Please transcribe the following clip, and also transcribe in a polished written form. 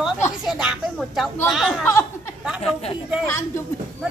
Có cái xe đạp với một chậu cá rô phi đây.